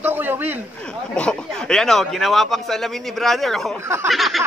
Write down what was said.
Ito, Kuya Will. Oh, ayan oh, ginawa pang salamin ni brother oh.